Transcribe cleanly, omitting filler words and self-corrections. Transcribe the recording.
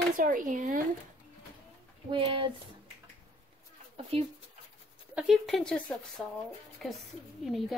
Are in with a few pinches of salt, because you know you got.